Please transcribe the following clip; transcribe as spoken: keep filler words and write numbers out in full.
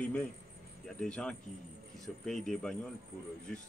Il y a des gens qui, qui se payent des bagnoles pour juste.